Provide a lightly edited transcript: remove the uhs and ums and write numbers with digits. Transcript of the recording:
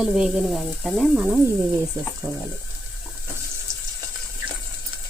వేగిన వెంటనే మనం ఇవి వేసేసుకోవాలి.